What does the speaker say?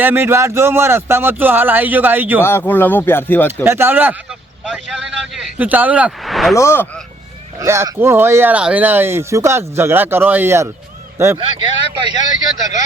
2 minute વાટ જો, હું રસ્તામાં જ છું, હાલ આવી ગયો કે આવી ગયો. હા, કોણ લમો પ્યારથી વાત કરું. એ ચાલુ રાખ, તું ચાલુ રાખ. હલો, અલે આ કોણ હોય યાર? આવે ના, શું કા ઝઘડા કરો યાર તમે? પૈસા લઈ ગયો. ઝઘડા.